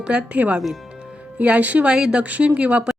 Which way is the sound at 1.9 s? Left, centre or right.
Centre.